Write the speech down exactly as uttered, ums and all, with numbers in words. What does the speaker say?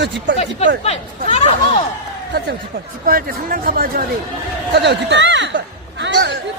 뒷발, 뒷발. 하라고! 타장 뒷발. 뒷발 할 때 상남 커버 해줘야 돼. 타장 뒷발, 뒷발. 아니, 그.